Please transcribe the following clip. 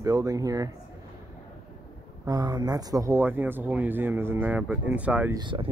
Building here. That's the whole, I think that's the whole museum is in there, but inside, I think.